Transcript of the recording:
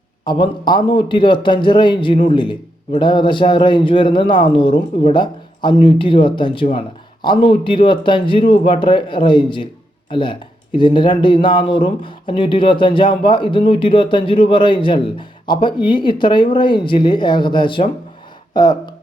അപ്പം ആ 125 റേഞ്ചിനുള്ളിൽ ഇവിടെ ഏകദേശം റേഞ്ച് വരുന്നത് 400-ഉം ഇവിടെ 525-ഉമാണ്. ആ 125 രൂപ റേഞ്ചിൽ അല്ലേ, ഇതിന്റെ രണ്ട് ഈ 400-ഉം 525 ആകുമ്പോൾ ഇത് 125 രൂപ റേഞ്ചല്ലേ. അപ്പോൾ ഈ ഇത്രയും റേഞ്ചിൽ ഏകദേശം.